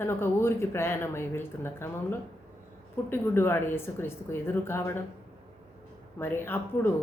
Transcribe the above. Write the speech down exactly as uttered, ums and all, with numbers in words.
తను ఒక ఊరికి ప్రయాణమై వెళ్తున్న క్రమంలో పుట్టిగుడ్డివాడు యేసుక్రీస్తుకు ఎదురు కావడం, మరి అప్పుడు.